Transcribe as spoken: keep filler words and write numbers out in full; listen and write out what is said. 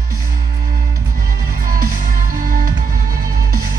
(no speech)